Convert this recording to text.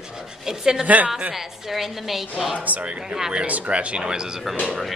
It's in the process. They're in the making. Sorry, you're going to hear weird scratchy noises from over here.